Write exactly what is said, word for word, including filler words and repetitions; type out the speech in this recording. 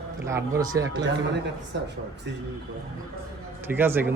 তাহলে আট বারো সে এক লাখ টাকা। জার্মানি কাঠ স্যার, সব সিজনিং করা। ঠিক আছে, কিন্তু।